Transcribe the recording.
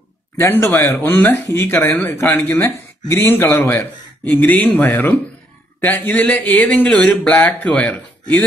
രണ്ട് വയർ, ഒന്ന് ഈ കാണിക്കുന്ന green colour wire, ഈ ഗ്രീൻ വയറും ഇതിലെ ഏതെങ്കിലും ഒരു ബ്ലാക്ക് വയർ, ഇത്.